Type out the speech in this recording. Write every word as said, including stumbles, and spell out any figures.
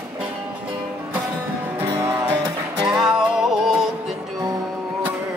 Run out the door.